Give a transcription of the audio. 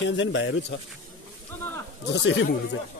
सानो सानो भाइहरू छ जसरी हुनु चाहिँ।